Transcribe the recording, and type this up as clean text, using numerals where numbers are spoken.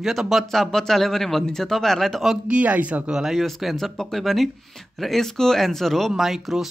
यो त बच्चा बच्चाले पनि भनिदिन्छ, तपाईँहरूलाई त अघि आइसक्यो होला यो यसको एन्सर पक्कै पनि। र यसको एन्सर हो।